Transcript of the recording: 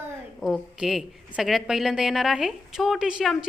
Okay, सगळ्यात पहिल्यांदा येणार आहे छोटीशी आमची.